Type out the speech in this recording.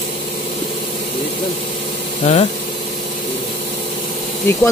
Ha? Ikuan.